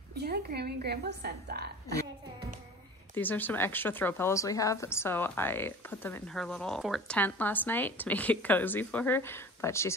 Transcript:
Yeah, Grammy and Grandpa sent that. These are some extra throw pillows we have, so I put them in her little fort tent last night to make it cozy for her, but she's